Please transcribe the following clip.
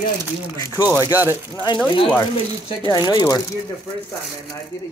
Cool, I got it. I know you are. Yeah, I know you are. Here the first time, and I did.